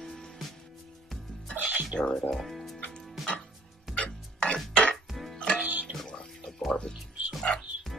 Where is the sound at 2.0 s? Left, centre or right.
Centre.